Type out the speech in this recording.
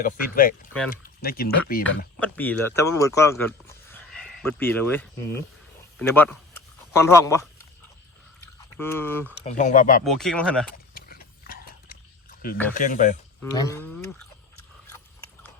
กับฟิตไว้ แม่น ได้กินเบิดปีบัดนะ เบิดปีแล้วแต่ว่าเบิดก้อนก็เบิดปีแล้วเว้ย หืม เป็นไงบอสฮอนท้องบ่ อืม ท้องว่าบับ บวกเค้กมั้งหั่นน่ะ คือบัวเคียงไป อืม